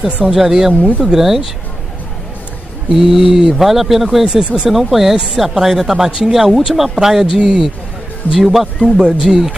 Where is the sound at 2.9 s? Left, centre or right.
Centre.